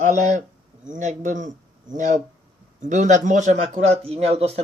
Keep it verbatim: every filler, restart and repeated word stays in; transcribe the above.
Ale jakbym miał, był nad morzem akurat i miał dostęp.